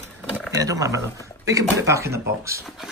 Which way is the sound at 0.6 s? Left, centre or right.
Right.